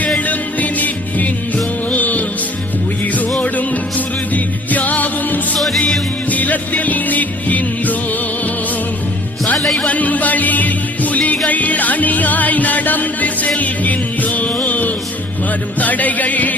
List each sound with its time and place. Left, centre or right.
0.2 s music: left
3.4 s music: left
5.5 s music: centre
6.3 s music: left
9.6 s music: centre
9.8 s music: left